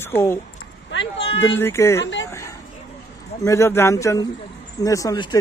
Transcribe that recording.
को दिल्ली के major Dhyanchand national.